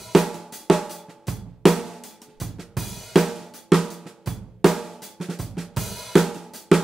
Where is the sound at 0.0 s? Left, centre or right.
Centre.